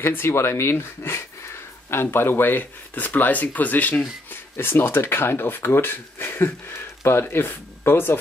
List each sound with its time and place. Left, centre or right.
0.3 s speech: left
4.3 s speech: left